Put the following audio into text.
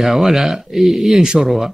ولا ينشرها.